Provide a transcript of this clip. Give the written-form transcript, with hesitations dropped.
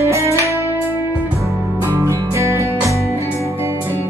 (no speech)